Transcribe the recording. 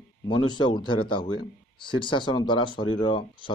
ମନୁଷ୍ୟ ଉର୍ଦ୍ଧ୍ୱରେତା ହୁଏ। ଶୀର୍ଷାସନ ଦ୍ୱାରା ଶରୀର।